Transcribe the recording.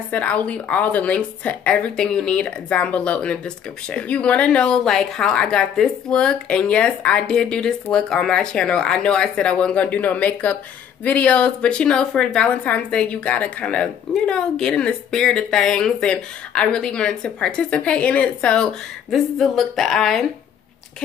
I said, I'll leave all the links to everything you need down below in the description. If you want to know like how I got this look, and yes, I did do this look on my channel. I know I said I wasn't gonna do no makeup videos, but you know, for Valentine's Day, you gotta kind of, you know, get in the spirit of things, and I really wanted to participate in it. So this is the look that I